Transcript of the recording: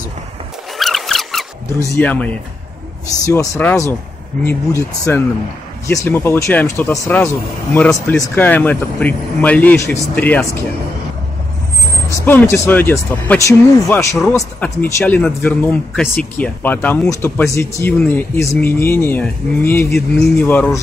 Друзья мои, все сразу не будет ценным. Если мы получаем что-то сразу, мы расплескаем это при малейшей встряске. Вспомните свое детство. Почему ваш рост отмечали на дверном косяке? Потому что позитивные изменения не видны невооруженным.